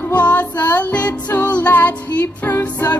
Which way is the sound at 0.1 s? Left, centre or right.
Left.